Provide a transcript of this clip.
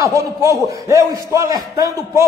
No povo, eu estou alertando o povo.